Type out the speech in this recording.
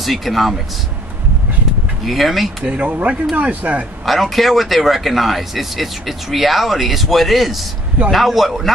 Economics. You hear me? They don't recognize that. I don't care what they recognize. It's reality. It's what is. Not what.